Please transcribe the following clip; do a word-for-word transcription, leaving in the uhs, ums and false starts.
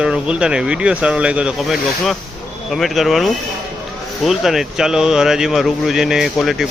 કરવાનું ભૂલતા નહીં. વિડીયો સારો લાગ્યો તો કમેન્ટ બોક્સમાં કમેન્ટ કરવાનું ભૂલતા નહીં. ચાલો, હરાજીમાં રૂબરૂ જઈને ક્વોલિટી.